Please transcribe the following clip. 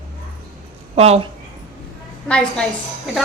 Wow, nice nice. मित्रांनो.